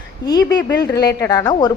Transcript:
EB bill ரிலேட்டடான ஒரு